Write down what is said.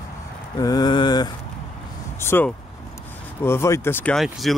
So, we'll avoid this guy because he